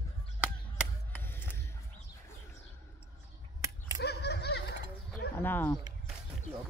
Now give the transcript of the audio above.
Ana.